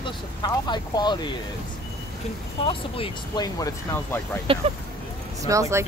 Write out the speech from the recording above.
Regardless of how high quality it is, can possibly explain what it smells like right now. Smells like